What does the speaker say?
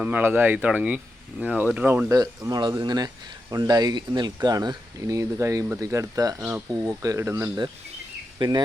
മുളകായി തുടങ്ങി. ഒരു റൗണ്ട് മുളക് ഇങ്ങനെ ഉണ്ടായി നിൽക്കുകയാണ്. ഇനി ഇത് കഴിയുമ്പോഴത്തേക്ക് അടുത്ത പൂവൊക്കെ ഇടുന്നുണ്ട്. പിന്നെ.